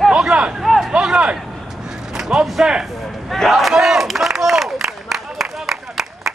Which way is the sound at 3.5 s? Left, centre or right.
Centre.